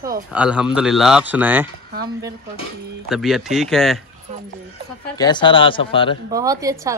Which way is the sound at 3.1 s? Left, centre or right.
Centre.